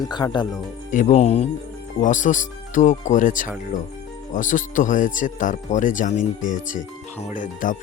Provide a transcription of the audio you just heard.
খাটালো এবং অসুস্থ করে ছাড়লো। অসুস্থ হয়েছে, তারপরে জামিন পেয়েছে। ভাঁড়ের।